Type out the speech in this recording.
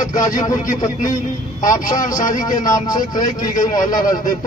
गाजीपुर की पत्नी आफशा अंसारी के नाम से क्रय की गई मोहल्ला राजदेवपुर।